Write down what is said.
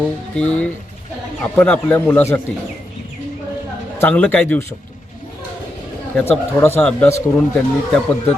की आपण आपल्या मुलासाठी चांगलं काय देऊ शकतो याचा थोडासा अभ्यास करून त्यांनी त्या.